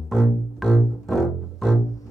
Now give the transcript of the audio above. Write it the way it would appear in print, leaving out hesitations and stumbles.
(no speech)